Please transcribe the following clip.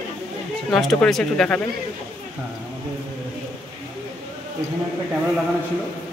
নষ্ট করেছে একটু দেখাবেন। হ্যাঁ, আমাদের এখানে একটা ক্যামেরা লাগানো ছিল।